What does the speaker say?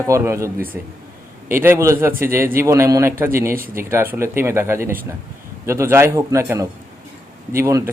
কর্মে যোগ দিছে। এটাই বোঝাতে চাচ্ছি যে জীবন এমন একটা জিনিস যেটা আসলে থেমে থাকা জিনিস না, যত যাই হোক না কেন জীবনটা।